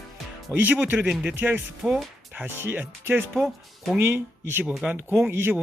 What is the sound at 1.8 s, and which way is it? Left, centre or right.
Speech, centre.